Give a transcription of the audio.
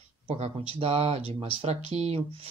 Pouca quantidade, mais fraquinho.